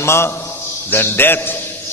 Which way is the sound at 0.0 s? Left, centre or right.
Left.